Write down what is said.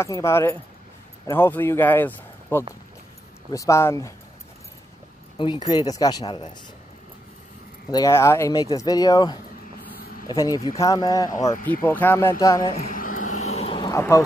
Talking about it, and hopefully you guys will respond and we can create a discussion out of this. Like I make this video, if any of you comment or people comment on it, I'll post.